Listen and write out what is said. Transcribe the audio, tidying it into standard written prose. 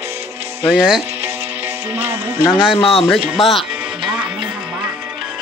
ឃើញទេហ្នឹងហើយមកអាមេរិកពិបាក បាក់ហ្នឹងបាក់។